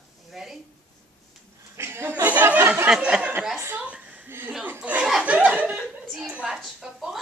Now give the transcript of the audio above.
Are you ready? Do you ever wrestle? No. Do you watch football?